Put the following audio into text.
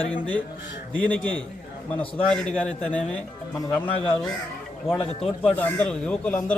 జరిగింది. దీనికి మన సుధారెడ్డి గారు అయితేనేమి, మన రమణ గారు, వాళ్ళకి తోడ్పాటు అందరూ యువకులందరూ.